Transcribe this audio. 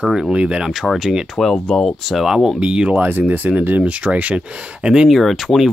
Currently that I'm charging at 12 volts, so I won't be utilizing this in the demonstration. And then your 20